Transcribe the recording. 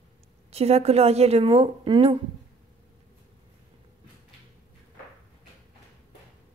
Tu vas colorier le mot nous.